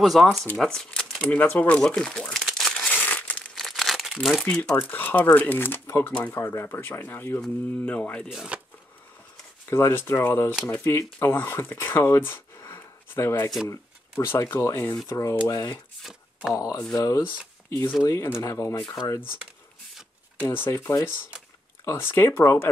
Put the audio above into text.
Was awesome. That's what we're looking for. My feet are covered in Pokemon card wrappers right now. You have no idea. Because I just throw all those to my feet along with the codes. So that way I can recycle and throw away all of those easily and then have all my cards in a safe place. Escape Rope.